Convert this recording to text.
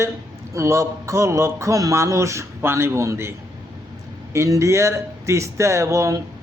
লক্ষ লক্ষ মানুষ পানিবন্দী। ইন্ডিয়ার তিস্তা এবং